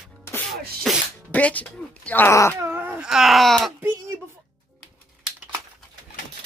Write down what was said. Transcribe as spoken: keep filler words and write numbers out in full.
Oh, shit. Bitch! Ah! Ah! I've beaten you before.